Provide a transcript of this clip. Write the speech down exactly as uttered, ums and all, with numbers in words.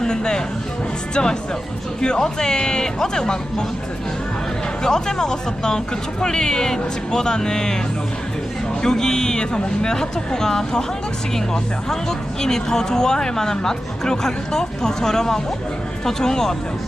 했는데 진짜 맛있어요. 그 어제 어제 막 먹었지. 그 어제 먹었었던 그 초콜릿 집보다는 여기에서 먹는 핫초코가 더 한국식인 것 같아요. 한국인이 더 좋아할 만한 맛? 그리고 가격도 더 저렴하고 더 좋은 것 같아요.